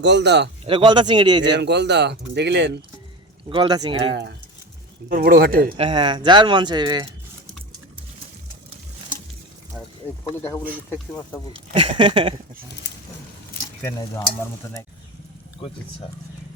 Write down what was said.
গলদা। এটা গলদা চিংড়ি, এই যে। গলদা দেখলেন? গলদা চিংড়ি। হ্যাঁ, বড় ঘাটে। হ্যাঁ, যার মন চাইবে। এই ফলে দেখা বলে সেক্সি মাছটা বল। কেন আমার মতন। কচি।